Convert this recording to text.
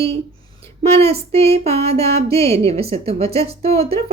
మనస్తే పాదాబ్జే నివసతు వచ స్తోత్ర.